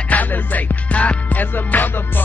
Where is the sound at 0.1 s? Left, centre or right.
Left.